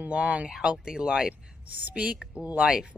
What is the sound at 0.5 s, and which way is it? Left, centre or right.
Speech, centre.